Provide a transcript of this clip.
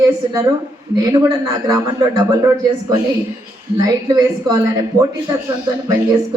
చేస్తున్నారు, నేను కూడా నా గ్రామంలో డబుల్ రోడ్ చేసుకొని లైట్లు వేసుకోవాలనే పోటీతత్వంతో పనిచేసుకున్నాను.